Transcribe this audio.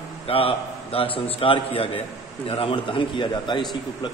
का दाह संस्कार किया गया या रावण दहन किया जाता है। इसी के उपलक्ष्य।